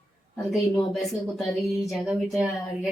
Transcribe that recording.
ಅದಕ್ಕೆ ಇನ್ನೂ ಅಭ್ಯಾಸಕ್ಕೆ ಕೂತಾರಿ. ಈ ಜಾಗ ಬಿಟ್ಟು.